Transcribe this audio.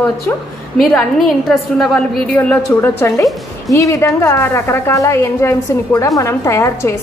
మీరు అన్ని ఇంట్రెస్ట్ ఉన్న వాళ్ళు వీడియోల్లో చూడొచ్చండి. ఈ విధంగా రకరకాల ఎంజైమ్స్ని కూడా మనం తయారు.